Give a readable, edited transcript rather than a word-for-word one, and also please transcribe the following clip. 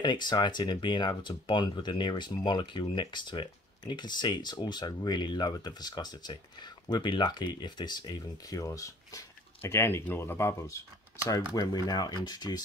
Getting excited and being able to bond with the nearest molecule next to it. And you can see it's also really lowered the viscosity. We'll be lucky if this even cures. Again, ignore the bubbles. So when we now introduce